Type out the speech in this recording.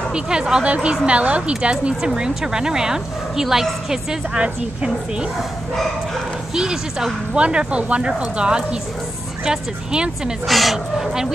Because although he's mellow, he does need some room to run around. He likes kisses, as you can see. He is just a wonderful, wonderful dog. He's just as handsome as can be. And we